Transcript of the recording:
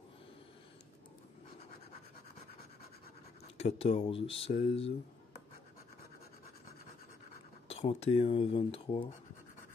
14, 16, 31, 23.